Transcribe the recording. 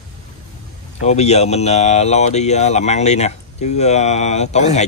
Thôi bây giờ mình lo đi làm ăn đi nè, chứ tối ngày.